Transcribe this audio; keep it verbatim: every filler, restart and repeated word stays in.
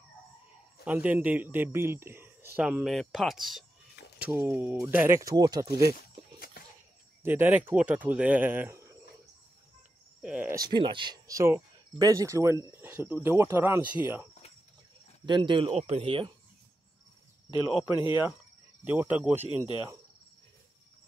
And then they, they build some uh, paths to direct water to the they direct water to the uh, spinach. So basically when the water runs here, then they'll open here, they'll open here, the water goes in there.